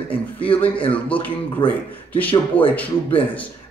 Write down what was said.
And feeling and looking great. This your boy, True Business.